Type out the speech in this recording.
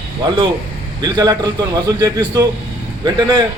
వాళ్ళు బిల్ కలెక్టర్లతో వసూలు చేపిస్తూ వెంటనే.